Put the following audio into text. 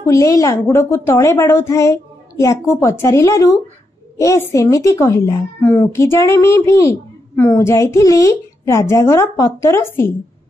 ଫୁଲେଇ ଲାଙ୍ଗୁଡ଼କୁ ତଳେ ବାଡ଼ଉଥାଏ। ୟାକୁ ପଚାରିଲାରୁ ଏ ସେମିତି କହିଲା, ମୁଁ କି ଜାଣେ ମି ଭି, ମୁଁ ଯାଇଥିଲି ରାଜାଘର ପତରସି।